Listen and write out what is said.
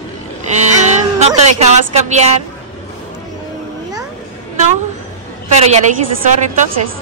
¿No te dejabas cambiar? No. No. Pero ya le dijiste sorry entonces.